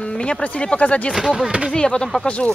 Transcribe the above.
Меня просили показать детскую обувь вблизи, я потом покажу.